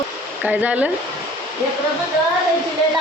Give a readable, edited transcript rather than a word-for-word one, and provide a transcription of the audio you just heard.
काय झालं? लेकरं म्हणलं त्यांची लय.